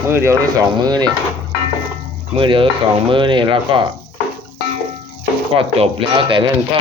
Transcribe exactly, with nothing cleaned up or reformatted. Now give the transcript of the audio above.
มื้อเดียวหรือสองมื้อเนี่ย มื้อเดียวหรือสองมื้อนี่แล้วก็ ก็จบแล้วแต่นั่นถ้า